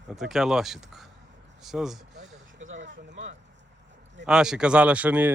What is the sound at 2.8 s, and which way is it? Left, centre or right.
Speech, right.